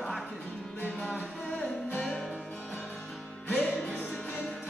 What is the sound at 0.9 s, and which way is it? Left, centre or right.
Music, left.